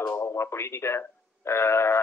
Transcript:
Una politica.